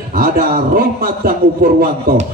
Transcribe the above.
Ada Rohmat Dangu Purwanto.